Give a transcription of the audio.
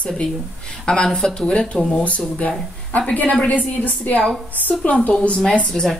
Se abriam. A manufatura tomou seu lugar. A pequena burguesia industrial suplantou os mestres.